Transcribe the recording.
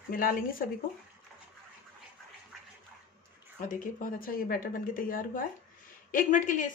मिला लेंगे सभी को। और देखिए बहुत अच्छा ये बैटर बनके तैयार हुआ है। 1 मिनट के लिए।